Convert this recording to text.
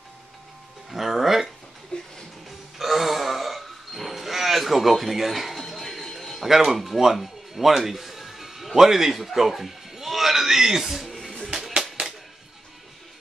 Alright. Let's go Gouken again. I gotta win one. One of these. One of these with Gouken. One of these!